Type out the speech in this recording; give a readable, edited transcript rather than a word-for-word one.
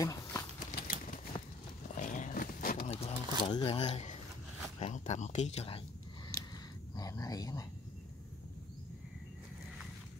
Mẹ, con này cũng không có bự rồi ơi, khoảng tầm ký cho lại. Nè nó ỉa nè.